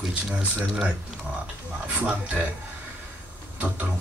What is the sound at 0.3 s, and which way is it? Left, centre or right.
Speech, centre.